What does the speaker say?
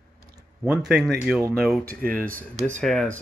One thing that you'll note is this has